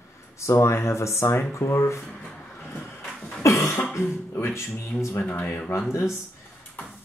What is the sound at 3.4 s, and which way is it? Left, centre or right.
Cough, left.